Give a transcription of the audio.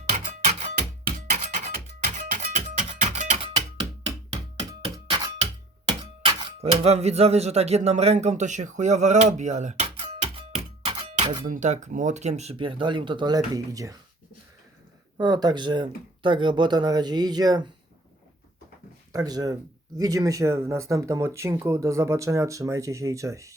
Powiem wam, widzowie, że tak jedną ręką to się chujowo robi, ale jakbym tak młotkiem przypierdolił, to to lepiej idzie. No także tak robota na razie idzie. Także widzimy się w następnym odcinku. Do zobaczenia, trzymajcie się i cześć.